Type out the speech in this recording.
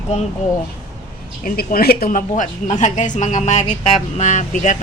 Munggo. Hindi ko na ito mabuhat, mga guys, mga marita, mabigat.